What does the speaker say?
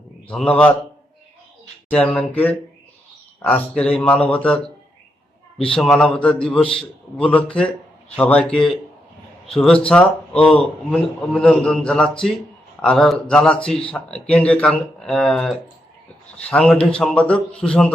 ধন্যবাদ চেয়ারম্যানকে। আজকের এই বিশ্ব মানবতা দিবস উপলক্ষে সবাইকে শুভেচ্ছা ও অভিনন্দন জানাচ্ছি। আর জানাচ্ছি কেন্দ্রীয় সাংগঠনিক সম্পাদক সুশান্ত।